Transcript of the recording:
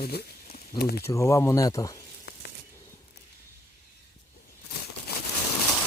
Друзі, чергова монета.